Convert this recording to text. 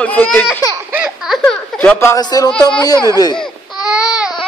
Il faut que tu vas pas rester longtemps mouillé, bébé.